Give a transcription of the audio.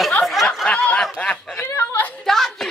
You know what? Doc, you